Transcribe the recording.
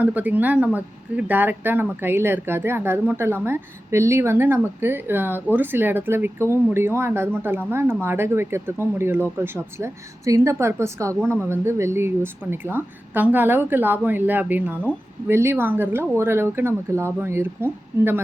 வந்து பார்த்திங்கன்னா நமக்கு டேரெக்டாக நம்ம கையில் இருக்காது. அண்ட் அது மட்டும் இல்லாமல் வெள்ளி வந்து நமக்கு ஒரு சில இடத்துல விற்கவும் முடியும். அண்ட் அது மட்டும் இல்லாமல் நம்ம அடகு வைக்கிறதுக்கும் முடியும் லோக்கல் ஷாப்ஸில். ஸோ இந்த பர்பஸ்க்காகவும் நம்ம வந்து வெள்ளி யூஸ் பண்ணிக்கலாம். தங்க அளவுக்கு லாபம் இல்லை அப்படின்னாலும் வெள்ளி வாங்குறதுல ஓரளவுக்கு நமக்கு லாபம் இருக்கும். இந்த.